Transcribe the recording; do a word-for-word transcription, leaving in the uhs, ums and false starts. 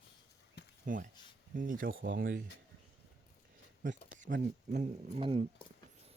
ห่วยมันมีเจ้าของเลย มันมันมันมัน